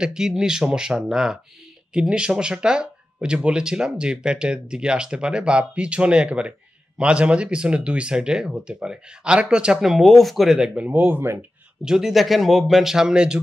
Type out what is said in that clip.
এটা কিডনির সমস্যা না। কিডনির সমস্যাটা ওই যে বলেছিলাম যে পেটের দিকে আসতে পারে বা পিছনে একেবারে মাঝামাঝি পিছনে দুই সাইডে হতে পারে। আরেকটা হচ্ছে আপনি মুভ করে দেখবেন, মুভমেন্ট। যদি দেখেন মুভমেন্ট সামনে।